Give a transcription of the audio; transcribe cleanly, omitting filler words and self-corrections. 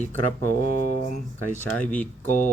ครับผมใครใช้วีโก้